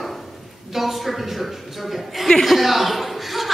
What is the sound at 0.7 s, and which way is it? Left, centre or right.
A man's voice, centre.